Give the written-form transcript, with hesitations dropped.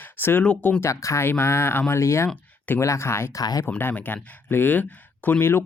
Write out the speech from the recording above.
ซื้อลูกกุ้งจากใครมาเอามาเลี้ยง ถึงเวลาขายขายให้ผมได้เหมือนกัน หรือคุณมีลูก